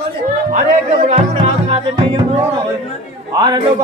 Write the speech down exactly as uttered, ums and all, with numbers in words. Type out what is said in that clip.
अरे।